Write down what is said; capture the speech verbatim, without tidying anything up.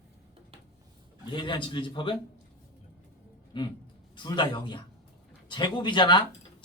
얘에 대한 진리집합은? 응, 둘 다 영이야. 제곱이잖아.